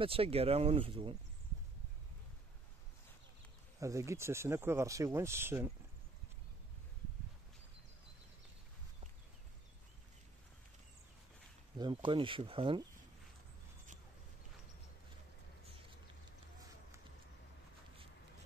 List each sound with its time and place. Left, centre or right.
0.0 s speech: right
3.8 s speech: centre
11.8 s speech: centre